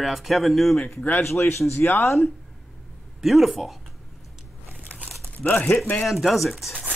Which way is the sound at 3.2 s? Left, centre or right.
Centre.